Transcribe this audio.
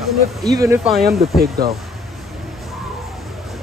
Even if I am the pig, though.